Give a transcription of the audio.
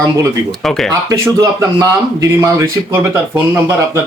বলে দিব। আপনি শুধু আপনার নাম, যিনি মাল রিসিভ করবে তার ফোন নাম্বার, আপনার।